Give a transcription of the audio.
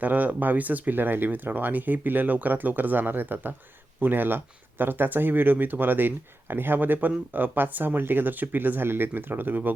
तर 22च पिल्लं राहिली मित्रांनो. आणि हे पिल्लं लवकरात लवकर जाणार आहेत आता पुण्याला, तर त्याचाही व्हिडिओ मी तुम्हाला देईन. आणि ह्यामध्ये पण 5-6 मल्टी कलरचे पिल्लं झालेले आहेत मित्रांनो, तुम्ही बघू.